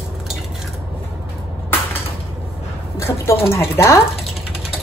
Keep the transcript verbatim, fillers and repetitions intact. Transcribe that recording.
نخبطوهم هكذا.